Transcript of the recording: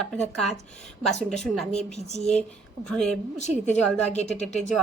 কাজ, বাসন টাসন নামিয়ে ভিজিয়ে উঠোনে সিঁড়িতে জল দেওয়া, গেটে টেটে জল।